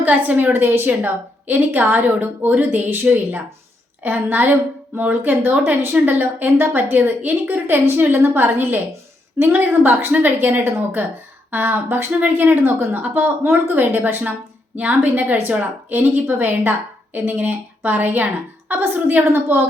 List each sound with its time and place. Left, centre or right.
0.0 s a woman's voice: right